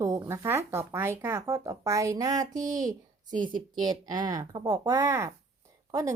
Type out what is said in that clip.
ถูกนะคะ ต่อไปค่ะ ข้อต่อไปหน้าที่ 47เขาบอกว่า ข้อ